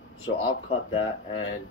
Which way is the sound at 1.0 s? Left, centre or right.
Left.